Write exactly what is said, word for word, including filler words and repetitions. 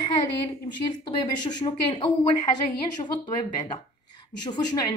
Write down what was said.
تحاليل، يمشي للطبيب يشوف شنو كاين. أول حاجة هي نشوفوا الطبيب بعدا، نشوفوا شنو.